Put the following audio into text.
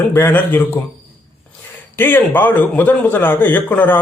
Banner இருக்கும். TN Balu முதன் முதலாக இயக்குநராக.